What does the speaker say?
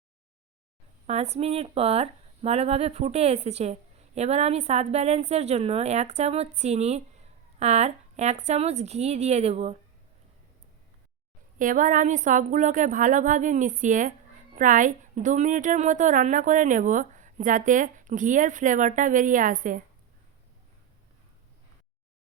5 minute পর ভালোভাবে ফুটে এসেছে। এবার আমি স্বাদ ব্যালেন্সের জন্য 1 চামচ চিনি আর 1 চামচ ঘি দিয়ে দেব। এবার আমি সবগুলোকে ভালোভাবে মিশিয়ে প্রায় 2 মিনিটের মতো রান্না করে নেব, যাতে ঘিয়ের ফ্লেভারটা বেরিয়ে আসে।